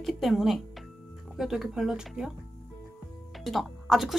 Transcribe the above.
했기 때문에 목에도 이렇게 발라줄게요. 아직.